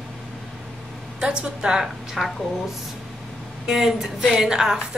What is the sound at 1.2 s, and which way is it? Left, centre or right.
Speech, centre.